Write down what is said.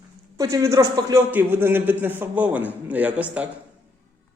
Потім відро шпакльовки, і буде не бите, не фарбоване. Ну, якось так.